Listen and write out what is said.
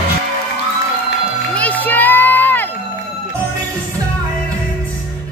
Michelle!